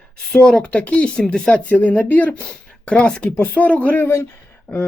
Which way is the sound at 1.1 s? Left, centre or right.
Centre.